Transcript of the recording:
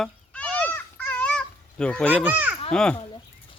જો પછી હા.